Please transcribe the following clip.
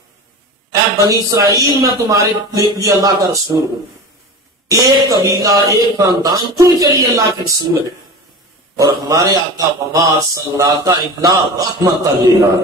ऐ बनी इसराइल, मैं तुम्हारे लिए अल्लाह का रसूल हूं। एक कबीला, एक खानदान, उनके लिए अल्लाह के रसूल है। और हमारे आका वमा अरसलनाका इल्ला रहमतल लिल।